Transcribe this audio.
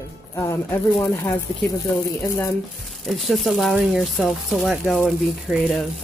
Everyone has the capability in them. It's just allowing yourself to let go and be creative.